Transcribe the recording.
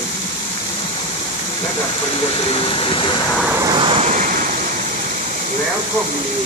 ระดับปริญญาตรีปริญญาโท แล้วก็มี